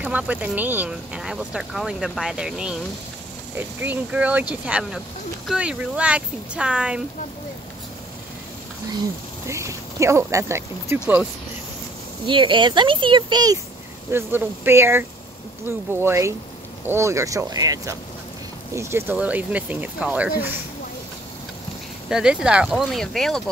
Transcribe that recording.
Come up with a name, and I will start calling them by their name. There's Green Girl just having a good, relaxing time. Oh, that's not too close. Here is, let me see your face. This little bear, blue boy. Oh, you're so handsome. He's just a little, he's missing his collar. So this is our only available.